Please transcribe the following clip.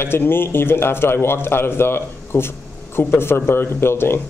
Affected me even after I walked out of the Kupferberg building.